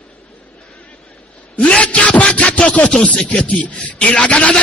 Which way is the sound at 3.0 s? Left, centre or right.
Left.